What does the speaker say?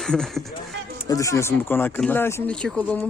Ne düşünüyorsun bu konu hakkında? İlla şimdi kekoluğumu.